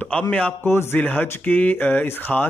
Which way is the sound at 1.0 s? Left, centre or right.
Left.